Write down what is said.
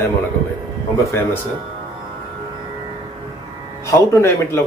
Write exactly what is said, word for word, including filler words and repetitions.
தாயுமான கோவை ரொம்ப famous. How to name இட்ல.